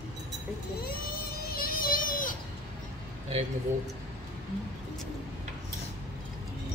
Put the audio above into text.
Hij heeft mijn woord.